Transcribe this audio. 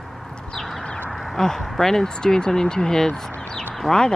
Oh, Brandon's doing something to his bridle.